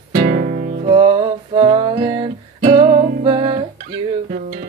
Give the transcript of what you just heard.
For falling over you.